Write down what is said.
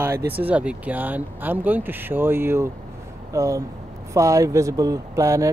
Hi, this is Abhigyan. I'm going to show you 5 visible planets.